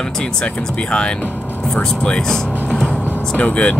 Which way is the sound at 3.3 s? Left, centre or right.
Left.